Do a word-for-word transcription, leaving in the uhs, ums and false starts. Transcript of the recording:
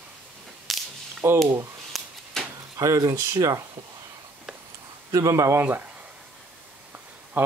哦，还有点气啊！日本百旺仔。好了。